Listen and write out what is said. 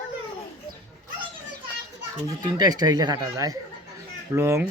ওই যে তিনটা স্টাইলে কাটা যায়, লং।